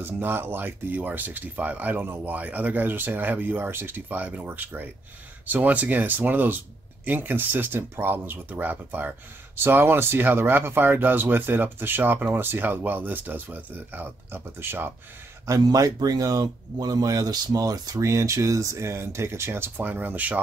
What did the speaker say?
Does not like the UR65. I don't know why. Other guys are saying I have a UR65 and it works great. So once again, it's one of those inconsistent problems with the Rapidfire. So I want to see how the Rapidfire does with it up at the shop, and I want to see how well this does with it out up at the shop. I might bring up one of my other smaller 3 inches and take a chance of flying around the shop.